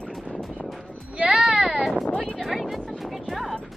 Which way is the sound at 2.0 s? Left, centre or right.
Centre.